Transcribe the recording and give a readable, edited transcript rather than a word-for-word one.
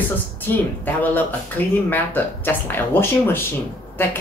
Research team developed a cleaning method just like a washing machine that